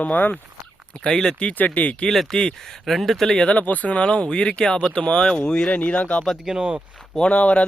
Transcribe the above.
கையில் தீச்சட்டி, கீழே தீ, ரெண்டுத்துல எதில் பொசுங்கினாலும் உயிருக்கே ஆபத்துமா. உயிரை நீ தான் காப்பாற்றிக்கணும். போனால் வராது.